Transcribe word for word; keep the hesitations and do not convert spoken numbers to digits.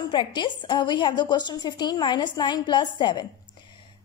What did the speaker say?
Practice, uh, we have the question fifteen minus nine plus seven.